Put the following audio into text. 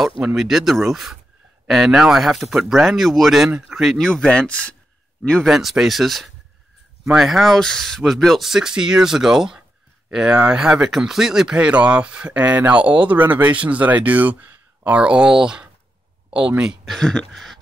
When we did the roof, and now I have to put brand new wood in, create new vents, new vent spaces. My house was built 60 years ago. I have it completely paid off, and now all the renovations that I do are all me.